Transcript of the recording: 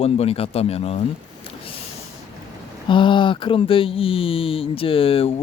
원본이 같다면은. 그런데 이 이제.